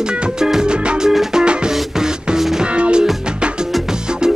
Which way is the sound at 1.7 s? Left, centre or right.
Centre.